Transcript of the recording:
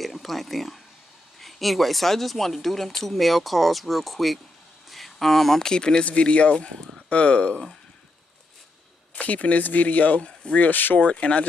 And plant them. Anyway, so I just wanted to do them two mail calls real quick. I'm keeping this video real short, and I